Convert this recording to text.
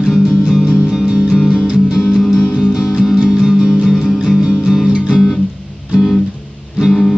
(no speech)